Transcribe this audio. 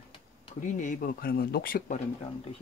Green wave 하는 건 녹색 바람이라는 뜻이.